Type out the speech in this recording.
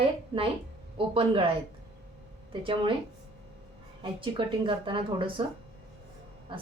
येत नाही ओपन गळा येत, त्याच्यामुळे ह्याची कटिंग करताना थोडंसं.